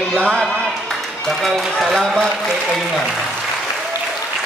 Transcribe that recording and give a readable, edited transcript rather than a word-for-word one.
Lahat. Dakal nga salamat kekayu ngan.